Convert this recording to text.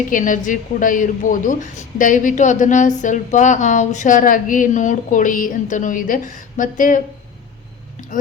Energy ಕೂಡ ಇರ್ಬೋದು. ದಯವಿಟ್ಟು ಅದನ್ನು ಸ್ವಲ್ಪ ಹುಷಾರಾಗಿ ನೋಡ್ಕೊಳ್ಳಿ ಅಂತಲೂ ಇದೆ. ಮತ್ತು.